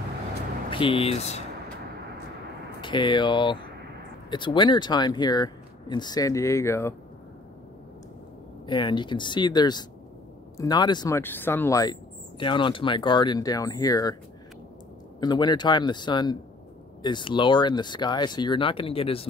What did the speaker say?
Peas, kale. It's winter time here in San Diego, and you can see there's not as much sunlight down onto my garden down here. In the wintertime, the sun is lower in the sky, so you're not going to get as